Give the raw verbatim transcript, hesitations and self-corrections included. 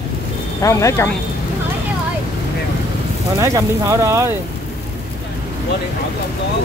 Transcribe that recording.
Không, nãy cầm. Hồi nãy cầm điện thoại rồi. Quên điện thoại của ông có.